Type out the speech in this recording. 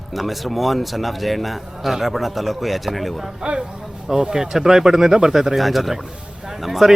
ನಮ್ಮ ಹೆಸರು Mohan son of Jayanna, Channarayapatna taluk, ಯಾಚನಹಳ್ಳಿ ಊರು. ಓಕೆ, ಚನ್ನರಾಯಪಟ್ಟಣದಿಂದ ಬರ್ತಾ ಇದ್ದಾರೆ ಈ ಒಂದು ಜಾತ್ರೆ. ನಮ್ಮ ಸರ್.